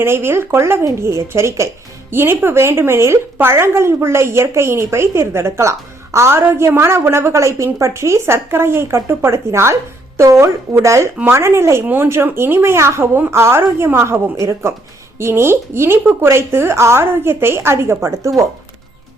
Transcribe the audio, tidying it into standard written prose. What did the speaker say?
நினைவில் கொள்ள வேண்டிய எச்சரிக்கை. இனிப்பு வேண்டுமெனில் பழங்களில் உள்ள இயற்கை இனிப்பை தேர்ந்தெடுக்கலாம். ஆரோக்கியமான உணவுகளை பின்பற்றி சர்க்கரையை கட்டுப்படுத்தினால் தோல், உடல், மனநிலை மூன்றும் இனிமையாகவும் ஆரோக்கியமாகவும் இருக்கும். இனி இனிப்பு குறைத்து ஆரோக்கியத்தை அதிகப்படுத்துவோம்.